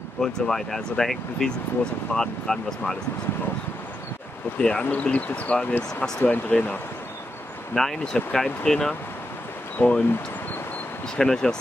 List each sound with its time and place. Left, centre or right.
0.2 s speech: centre
4.6 s speech: centre
7.7 s speech: centre
11.1 s speech: centre